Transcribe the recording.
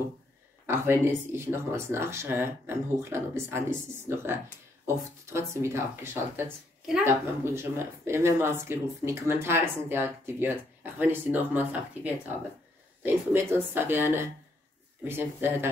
Auch wenn ich nochmals nachschaue beim Hochladen, ob es an ist, ist es noch oft trotzdem wieder abgeschaltet. Genau. Da hat mein Bruder schon mehrmals gerufen. Die Kommentare sind deaktiviert, auch wenn ich sie nochmals aktiviert habe. Da informiert uns da gerne. Wir sind da.